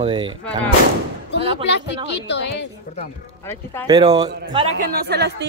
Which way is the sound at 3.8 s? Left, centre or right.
Centre.